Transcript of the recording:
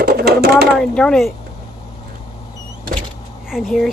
Go to Walmart and donate. And here